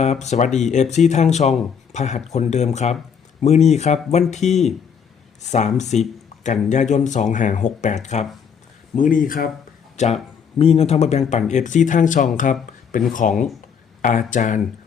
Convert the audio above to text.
บ สวัสดี FC ทางช่องพหัสคนเดิมครับ มื้อนี้ครับวันที่ 30 กันยายน 2568 ครับ มื้อนี้ครับจะมีแนวทางมาแบ่งปัน FC ทางช่องครับ เป็นของอาจารย์